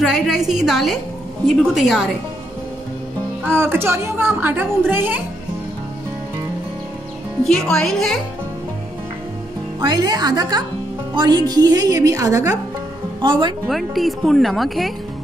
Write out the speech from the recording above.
Dry dry सी ये दाल है, ये बिल्कुल तैयार है। कचौरियों का हम आटा गूंथ रहे हैं। ये ऑयल है आधा कप, और ये घी है, ये भी आधा कप, और 1 टीस्पून नमक है।